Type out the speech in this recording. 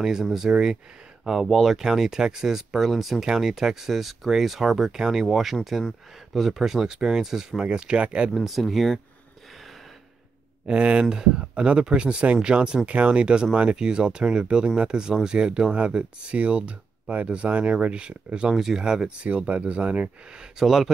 In Missouri, Waller County, Texas, Burleson County, Texas, Grays Harbor County, Washington. Those are personal experiences from, I guess, Jack Edmondson here. And another person saying Johnson County doesn't mind if you use alternative building methods as long as you don't have it sealed by a designer. As long as you have it sealed by a designer. So a lot of